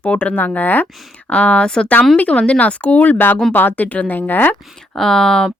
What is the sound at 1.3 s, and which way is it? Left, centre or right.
Speech, left.